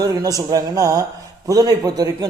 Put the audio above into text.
என்ன சொல்கிறாங்கன்னா, புதனை பொறுத்த வரைக்கும்.